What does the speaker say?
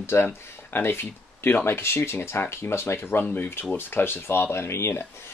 And if you do not make a shooting attack, you must make a run move towards the closest viable enemy unit.